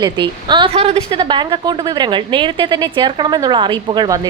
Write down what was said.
എത്തി. ആധാർ അധിഷ്ഠിത bank account വിവരങ്ങൾ നേരത്തെ തന്നെ ചേർക്കണമെന്നുള്ള അറിയിപ്പുകൾ വന്നിരുന്നു.